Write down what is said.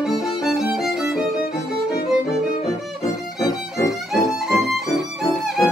(no speech)